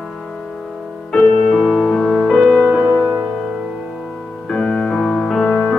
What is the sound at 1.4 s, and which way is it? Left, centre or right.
Music, centre.